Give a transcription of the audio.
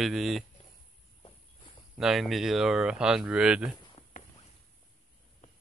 80, 90, or 100.